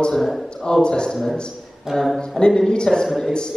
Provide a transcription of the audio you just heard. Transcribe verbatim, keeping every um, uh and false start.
Old Testament. Um, and in the New Testament, it's,